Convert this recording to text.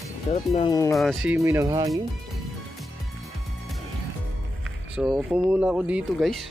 Sarap ng simoy ng hangin. So, upo muna ako dito, guys.